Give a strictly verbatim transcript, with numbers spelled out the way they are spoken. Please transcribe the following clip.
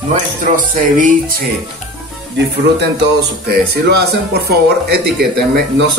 Nuestro ceviche. Disfruten todos ustedes. Si lo hacen, por favor, etiquétenme. No.